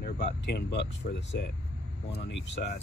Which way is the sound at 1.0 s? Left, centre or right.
Left.